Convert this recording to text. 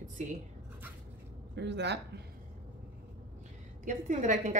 See, there's that. The other thing that I think